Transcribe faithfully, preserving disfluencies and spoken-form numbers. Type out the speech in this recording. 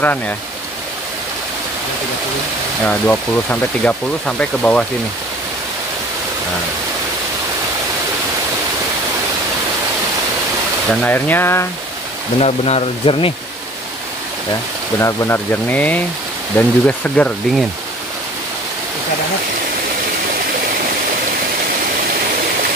Ya. Ya, dua puluh sampai tiga puluh sampai ke bawah sini. Nah. Dan airnya benar-benar jernih. Ya, benar-benar jernih dan juga segar, dingin. Bisa banget.